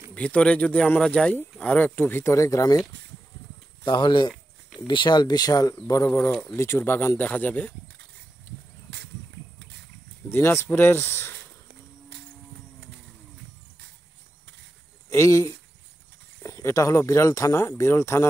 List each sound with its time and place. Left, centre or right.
0.1 s speech: centre
2.3 s speech: left
3.8 s speech: left
4.3 s a sound: centre
4.8 s speech: left
6.0 s speech: left
10.3 s speech: left
15.0 s speech: left